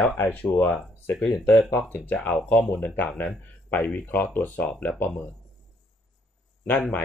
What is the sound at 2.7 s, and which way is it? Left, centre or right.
Speech, left.